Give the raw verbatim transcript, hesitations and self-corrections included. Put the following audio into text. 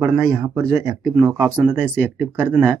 बढ़ना है, यहाँ पर जो है एक्टिव नो का ऑप्शन रहता है, इसे एक्टिव कर देना है।